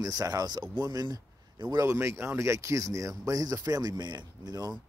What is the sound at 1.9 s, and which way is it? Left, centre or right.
Speech, right.